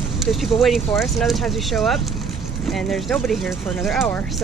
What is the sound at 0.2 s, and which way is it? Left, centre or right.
Speech, centre.